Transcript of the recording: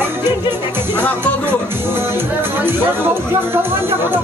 Жүрүң, жүрүң, ака, жүрүң. Анак толдубу? Жок, толгон жок.